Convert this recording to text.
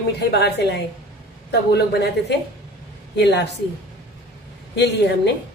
मिठाई बाहर से लाए, तब वो लोग बनाते थे ये लापसी। ये लिए हमने।